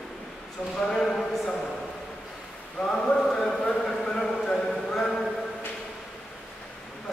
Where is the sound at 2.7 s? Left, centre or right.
Centre.